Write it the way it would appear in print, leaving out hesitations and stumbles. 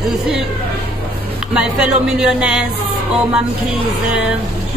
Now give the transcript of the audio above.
You see, my fellow millionaires, oMamkhize.